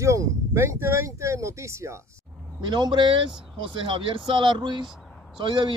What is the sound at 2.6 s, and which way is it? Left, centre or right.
Speech, right.